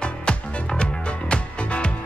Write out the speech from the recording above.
(no speech)